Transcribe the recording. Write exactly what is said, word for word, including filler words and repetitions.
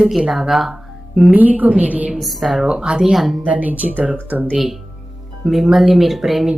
ఇలాగా మీకు మీరు ఏమిస్తారో అదే అందరి నుంచి దొరుకుతుంది. మిమ్మల్ని మీరు ప్రేమి.